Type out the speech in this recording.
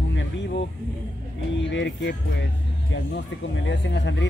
Un en vivo y ver qué pues diagnóstico me le hacen a Sandrita.